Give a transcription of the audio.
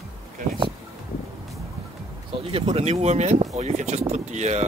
Okay. So you can put a new worm in, or you can just put the